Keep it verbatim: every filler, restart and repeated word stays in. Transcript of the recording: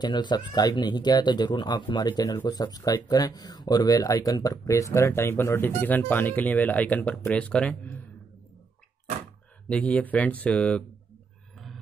Channel subscribe नहीं किया है तो ज़रूर आप हमारे चैनल को सब्सक्राइब करें और बेल आइकन पर प्रेस करें। टाइम पर नोटिफिकेशन पाने के लिए बेल आइकन पर प्रेस करें। देखिए फ्रेंड्स।